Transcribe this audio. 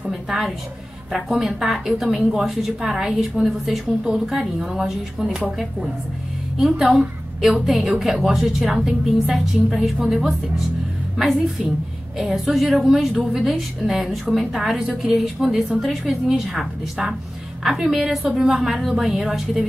Comentários pra comentar, eu também gosto de parar e responder vocês com todo carinho. Eu não gosto de responder qualquer coisa. Então, eu gosto de tirar um tempinho certinho pra responder vocês. Mas, enfim, surgiram algumas dúvidas, né, nos comentários, eu queria responder. São três coisinhas rápidas, tá? A primeira é sobre o meu armário do banheiro. Acho que teve